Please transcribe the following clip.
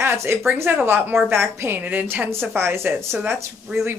It brings out a lot more back pain. It intensifies it. So that's really,